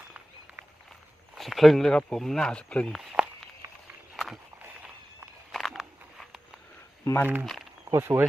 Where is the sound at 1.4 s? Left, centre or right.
Centre.